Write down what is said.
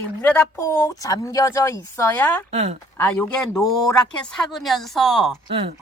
물에다 폭 잠겨져 있어야 응. 아, 요게 노랗게 삭으면서 응.